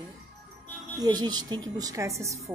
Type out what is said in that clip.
E a gente tem que buscar essas forças.